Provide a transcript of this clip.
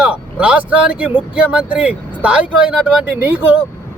రాష్ట్రానికి ముఖ్యమంత్రి స్థాయికి అయినటువంటి నీకు